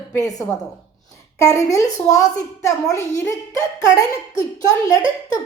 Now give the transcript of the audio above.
பேசுவதோ? கருவில் சுவாசித்த மொழி இருக்க கடனுக்கு சொல் எடுத்து.